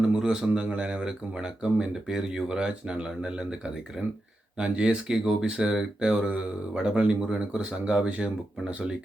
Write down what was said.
முருக சொந்தங்கள் அனைவருக்கும் வணக்கம். என் பேர் யுவராஜ். நான் லண்டன்லேருந்து கதைக்கிறேன். நான் ஜேஎஸ்கே கோபி சார்கிட்ட ஒரு வடபழனி முருகனுக்கு ஒரு சங்காபிஷேகம் புக் பண்ண சொல்லி.